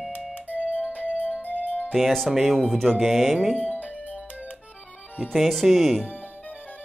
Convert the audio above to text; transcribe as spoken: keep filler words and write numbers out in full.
Tem essa meio videogame. E tem esse.